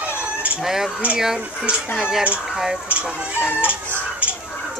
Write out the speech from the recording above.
अभी और 20,000 उठावे के कहतानी।